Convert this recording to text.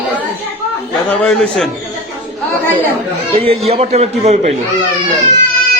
কেদার বাড়ি লইছেন? এই ইয়াবা ট্যাবলেট কিভাবে পাইলো?